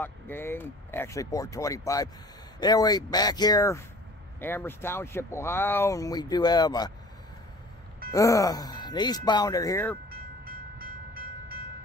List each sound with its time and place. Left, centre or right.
0.0 s speech: centre
8.1 s speech: centre
10.0 s train: right